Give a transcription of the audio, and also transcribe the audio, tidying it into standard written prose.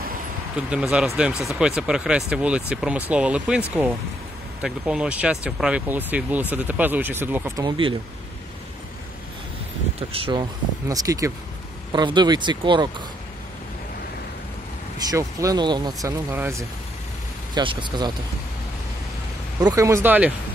Тут, де ми зараз дивимося, знаходиться перехрестя вулиці Промислова Липинського. Так, до повного щастя, в правій полосі відбулося ДТП за участю двох автомобілів. Так що, наскільки правдивий цей корок і що вплинуло на це, ну, наразі тяжко сказати. Рухаємось далі.